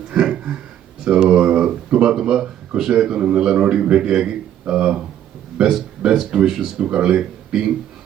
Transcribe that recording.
So ತುಂಬ ತುಂಬ ಖುಷಿ ಆಯಿತು ನಿಮ್ಮನ್ನೆಲ್ಲ ನೋಡಿ, ಭೇಟಿಯಾಗಿ. Best best wishes to Karale team.